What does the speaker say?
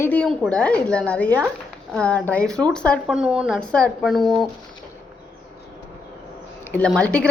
ஹெல்த்தியும் கூட. இதில் நிறையா dry fruits add பண்ணுவோம், நட்ஸ் ஆட் பண்ணுவோம். இதில் மல்டி.